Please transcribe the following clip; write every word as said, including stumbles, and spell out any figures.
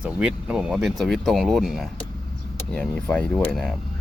สวิตช์นะผมว่าเป็นสวิตช์ตรงรุ่นนะ เนี่ยมีไฟด้วยนะครับ